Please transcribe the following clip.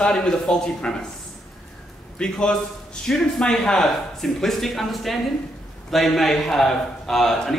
Starting with a faulty premise. Because students may have simplistic understanding, they may have an